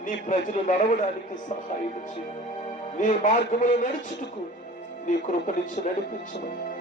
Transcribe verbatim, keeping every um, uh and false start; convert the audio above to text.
నీ ప్రజలు నడవడానికి సహాయం చేయి. నీ మార్గములో నడుచుటకు నీ కృపనిచ్చి నడిపించమని.